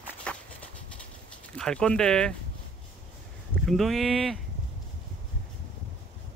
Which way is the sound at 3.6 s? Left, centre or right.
Centre.